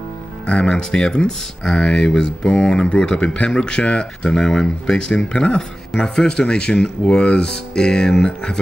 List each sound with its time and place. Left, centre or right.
0.5 s speech: left